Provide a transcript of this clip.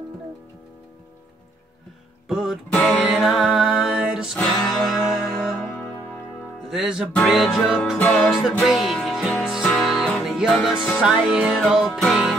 But when I despair, there's a bridge across the raging sea. On the other side, all pain.